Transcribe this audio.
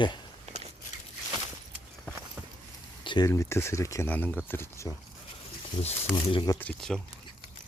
제일 밑에서 이렇게 나는 것들 있죠. 들으시면 이런 것들 있죠.